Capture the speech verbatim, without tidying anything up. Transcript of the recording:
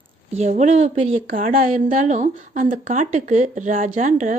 எவ்வளவு பெரிய காடா இருந்தாலும் அந்த காட்டுக்கு ராஜான்ற.